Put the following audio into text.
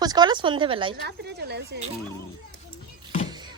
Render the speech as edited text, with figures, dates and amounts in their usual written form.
ফুচকা বলে সন্ধেবেলায়। রাত্রে চলে আসে।